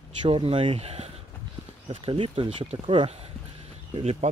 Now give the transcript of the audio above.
Черный эвкалипт или что такое. Или.